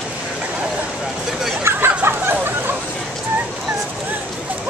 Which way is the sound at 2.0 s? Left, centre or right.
Right.